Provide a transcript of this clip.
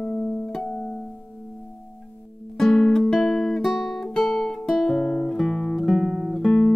(no speech)